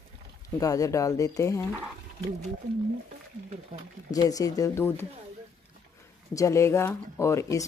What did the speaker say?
गाजर डाल देते हैं। जैसे दूध जलेगा और इस।